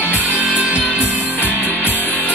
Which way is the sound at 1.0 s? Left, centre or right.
Left.